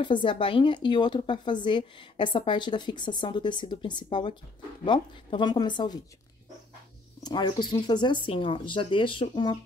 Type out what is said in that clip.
Pra fazer a bainha e outro pra fazer essa parte da fixação do tecido principal aqui, tá bom? Então, vamos começar o vídeo. Ó, eu costumo fazer assim, ó, já deixo uma